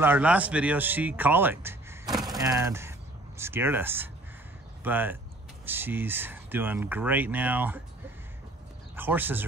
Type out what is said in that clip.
Our last video, she colicked and scared us, but she's doing great now. Horses